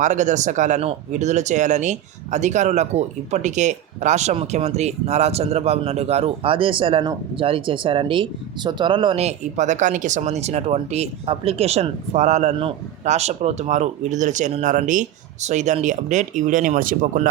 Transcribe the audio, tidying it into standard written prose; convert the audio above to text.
మార్గదర్శకాలను విడుదల చేయాలని అధికారులకు ఇప్పటికే రాష్ట్ర ముఖ్యమంత్రి నారా చంద్రబాబు నాయుడు గారు ఆదేశాలను జారీ చేశారండి. సో త్వరలోనే ఈ పథకానికి సంబంధించినటువంటి అప్లికేషన్ ఫారాలను రాష్ట్ర ప్రభుత్వం వారు విడుదల చేయనున్నారండి. సో ఇదండి అప్డేట్. ఈ వీడియోని మర్చిపోకుండా.